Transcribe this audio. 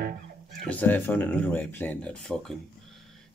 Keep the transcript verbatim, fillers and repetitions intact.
Just I found another way of playing that fucking.